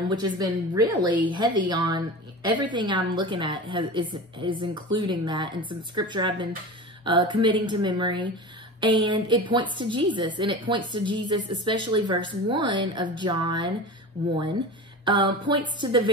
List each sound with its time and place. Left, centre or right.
0.1 s a woman's voice: centre
15.0 s a woman's voice: centre